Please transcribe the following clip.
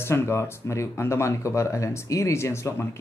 Western Ghats మరియు Andaman Nicobar islands ఈ రీజియన్స్లో మనకి.